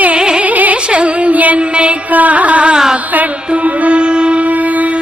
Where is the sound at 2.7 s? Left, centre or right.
Centre.